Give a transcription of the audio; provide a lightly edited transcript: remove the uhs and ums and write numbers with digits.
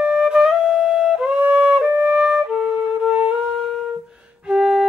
(no speech)